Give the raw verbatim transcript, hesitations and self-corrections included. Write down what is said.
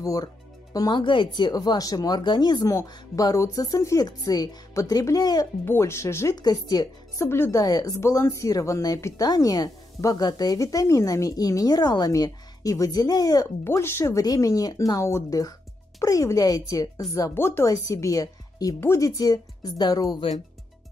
Помогайте вашему организму бороться с инфекцией, потребляя больше жидкости, соблюдая сбалансированное питание, богатое витаминами и минералами, и выделяя больше времени на отдых. Проявляйте заботу о себе и будете здоровы!